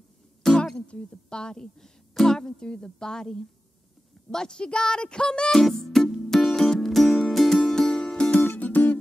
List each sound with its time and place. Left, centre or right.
0.4 s music: centre
0.8 s a woman's voice: left
5.5 s music: centre
7.7 s music: centre
8.5 s music: left